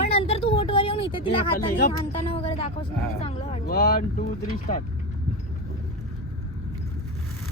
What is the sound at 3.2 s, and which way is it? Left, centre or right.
Speech, centre.